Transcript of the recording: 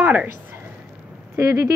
Waters.